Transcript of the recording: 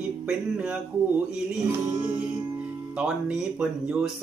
เป็นเนื้อคู่อีหลี ตอนนี้เพิ่นอยู่ไ